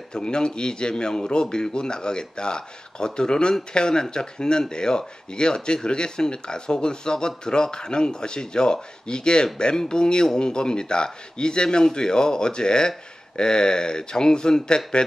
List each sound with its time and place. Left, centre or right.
0.1 s speech: left